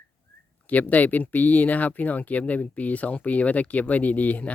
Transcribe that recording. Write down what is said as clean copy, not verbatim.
เก็บได้เป็นปีนะครับ พี่น้องเก็บได้เป็นปี2 ปีไว้แต่เก็บไว้ดีๆนะ